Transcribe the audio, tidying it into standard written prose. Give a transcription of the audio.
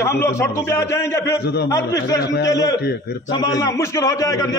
हम लोग सड़कों पे आ जाएंगे, फिर एडमिनिस्ट्रेशन के लिए संभालना मुश्किल हो जाएगा।